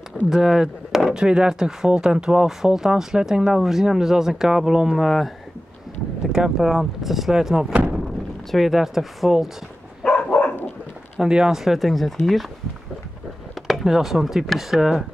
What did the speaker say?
De 230 volt en 12 volt aansluiting dat we voorzien hebben. Dus dat is een kabel om de camper aan te sluiten op 230 volt. En die aansluiting zit hier. Dus dat is zo'n typisch.